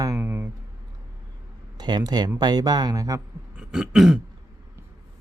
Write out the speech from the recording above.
าง แถมไปบ้างนะครับ